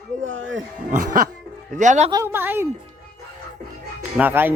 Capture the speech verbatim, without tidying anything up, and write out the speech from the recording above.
Wala eh. Hindi na kayo kumain. Nakain.